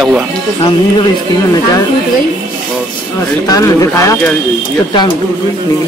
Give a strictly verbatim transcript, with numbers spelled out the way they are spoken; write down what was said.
हुआ? हमने जब स्कूल में टूट गई, अस्पताल में दिखाया तो टांग टूट गई।